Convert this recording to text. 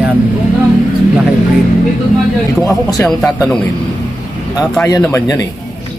Yan, na hybrid. Eh, kung ako kasi ang tatanungin, kaya naman yan eh.